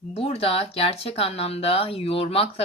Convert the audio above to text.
Burada gerçek anlamda yormakla